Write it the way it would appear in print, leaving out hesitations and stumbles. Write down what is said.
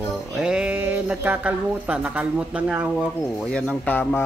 Eh, nagkakalmutan, nakalmot na nga ho ako. Ayan ang tama.